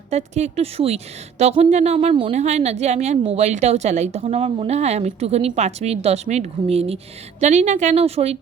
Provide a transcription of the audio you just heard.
টাত খেয়ে একটু শুই, তখন যেন আমার মনে হয় না যে আমি আর মোবাইলটাও চালাই। তখন আমার মনে হয় আমি একটুখানি 5 মিনিট 10 মিনিট ঘুমিয়ে নিই। জানি না কেন শরীর।